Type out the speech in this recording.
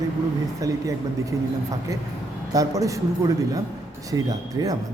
পুরো ভেজ থালিটি একবার দেখিয়ে নিলাম ফাঁকে, তারপরে শুরু করে দিলাম সেই রাত্রে আমাদের।